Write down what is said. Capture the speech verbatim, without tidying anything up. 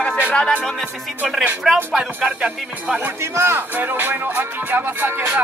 Cerrada, no necesito el refrán para educarte a ti, mi pana. Última. Pero bueno, aquí ya vas a quedar.